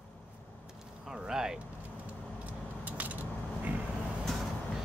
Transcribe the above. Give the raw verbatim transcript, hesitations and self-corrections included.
All right.